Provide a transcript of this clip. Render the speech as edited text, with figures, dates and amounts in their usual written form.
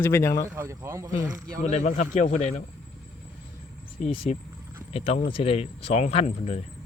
สิเป็นหยังเนาะ เขาเจะของบ่เป็นหยังเกี่ยว บ่ได้บังคับเกี่ยวผู้ใดเนาะ40ไอ้ต้องสิได้2,000พุ่นเลย